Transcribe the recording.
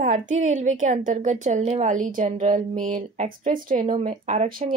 भारतीय रेलवे के अंतर्गत चलने वाली general, mail, express ट्रेनों में आरक्षण।